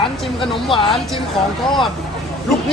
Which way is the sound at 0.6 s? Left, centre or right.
Centre.